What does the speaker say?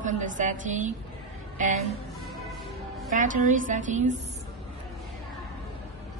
Open the setting and battery settings.